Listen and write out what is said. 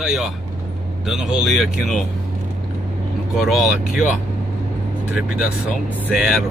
Aí, ó, dando rolê aqui no Corolla aqui, ó. Trepidação zero.